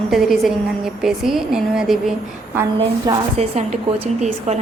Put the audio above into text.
ఉంటుంది రీజనింగ్ అని చెప్పేసి నేను అది ఆన్లైన్ క్లాసెస్ అంటే కోచింగ్ తీసుకోవాలి.